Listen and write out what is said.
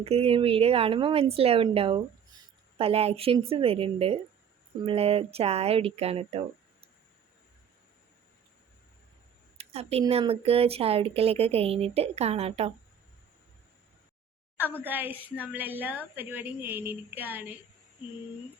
നിങ്ങൾക്ക് വീഡിയോ കാണുമ്പോൾ മനസ്സിലാവുണ്ടാവും, പല ആക്ഷൻസ് വരുന്നുണ്ട്. നമ്മൾ ചായ കുടിക്കാണ് കേട്ടോ. പിന്നെ നമുക്ക് ചായ കുടിക്കലൊക്കെ കഴിഞ്ഞിട്ട് കാണാം കേട്ടോ. അപ്പോൾ ഗൈസ്, നമ്മളെല്ലാ പരിപാടിയും കഴിഞ്ഞിരിക്കുകയാണ്.